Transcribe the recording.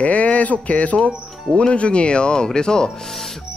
계속 계속 오는 중이에요. 그래서